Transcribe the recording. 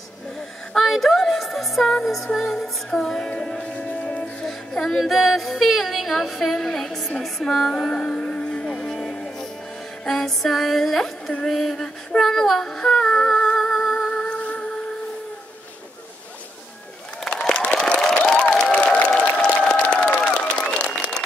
I don't miss the sun is when it's gone, and the feeling of it makes me smile as I let the river run wild.